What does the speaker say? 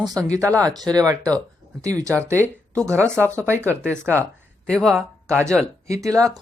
संगीताला आश्चर्य वाटतं. ती विचारते, तू घरात साफसफाई करतेस का? तेव्हा काजल ही तिला.